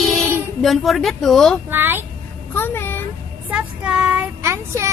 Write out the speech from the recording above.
Don't forget to like, comment, subscribe, and share.